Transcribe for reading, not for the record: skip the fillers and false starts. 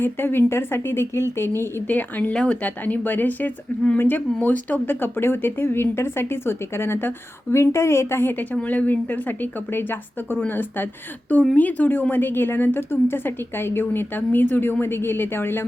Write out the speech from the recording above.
त्या विंटरसाठी देखील त्यांनी इथे आणल्या होत्या आणि बरेचसेच म्हणजे most of the कपडे होते ते विंटरसाठीच होते, कारण आता विंटर येत आहे, त्याच्यामुळे विंटरसाठी कपडे जास्त करून असतात. तुम्ही झुडिओमध्ये गेल्यानंतर तुमच्यासाठी काय घेऊन येता? मी झुडिओमध्ये गेले त्यावेळेला.